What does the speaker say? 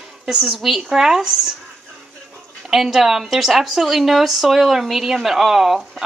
This is wheatgrass, and there's absolutely no soil or medium at all.